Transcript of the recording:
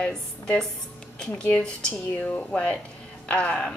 This can give to you what